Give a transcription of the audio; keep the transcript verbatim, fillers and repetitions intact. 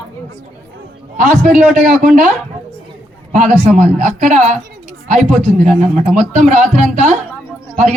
Hospital ఒకటే కాకుండా father సమాధి అక్కడ అయిపోతుంది రన్ అనమాట. మొత్తం రాత్రంతా. పరిగె.